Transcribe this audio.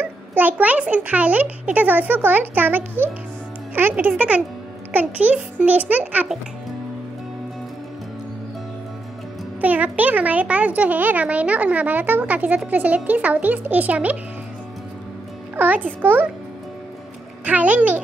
Likewise in Thailand it is also called Ramakien and it is the country's national epic. तो यहाँ पे हमारे पास जो है रामायण और महाभारत वो काफ़ी ज़्यादा प्रचलित थी साउथ ईस्ट एशिया में, और जिसको थाईलैंड ने।